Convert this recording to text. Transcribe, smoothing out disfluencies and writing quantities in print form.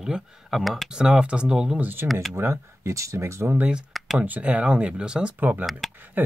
Oluyor. Ama sınav haftasında olduğumuz için mecburen yetiştirmek zorundayız. Onun için eğer anlayabiliyorsanız problem yok. Evet.